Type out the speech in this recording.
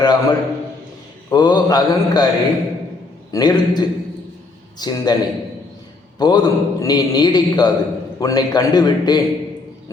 ஓ அகங்காரி, நிறுத்து சிந்தனை, போதும், நீ நீடிக்காது, உன்னை கண்டுவிட்டேன்.